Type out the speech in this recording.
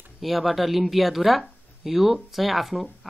यहाँबाट लिम्पियाधुरा, यो चाहिँ आफ्नो।